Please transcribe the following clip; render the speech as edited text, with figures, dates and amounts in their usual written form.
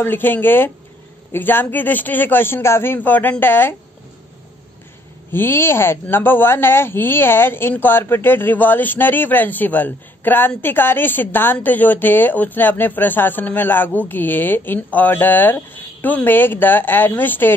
लिखेंगे। एग्जाम की दृष्टि से क्वेश्चन काफी इंपॉर्टेंट है। He had, number 1 है, he has incorporated revolutionary principle, क्रांतिकारी सिद्धांत जो थे उसने अपने प्रशासन में लागू किए, in order to make the administrative।